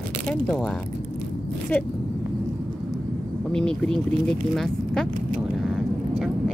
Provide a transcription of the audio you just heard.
ちゃんドアツ。お耳クリンクリンできますか？トラちゃん。